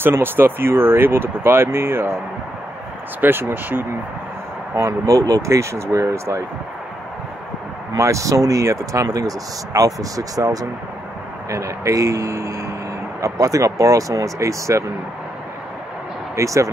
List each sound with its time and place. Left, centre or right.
0.0 s speech: right
3.2 s speech: right
4.7 s speech: right
7.9 s speech: right
16.3 s speech: right